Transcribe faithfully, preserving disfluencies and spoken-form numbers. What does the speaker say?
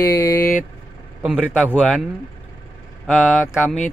Pemberitahuan, eh, kami.